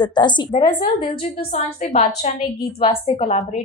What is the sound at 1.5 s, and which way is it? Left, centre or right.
A woman's voice, left.